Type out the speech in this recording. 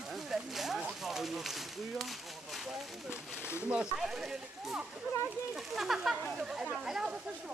Früher.